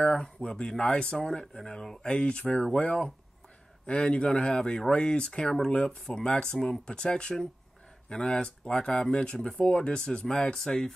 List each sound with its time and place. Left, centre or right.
0.0 s speech: centre
1.1 s speech: centre
2.5 s speech: centre
2.8 s speech: left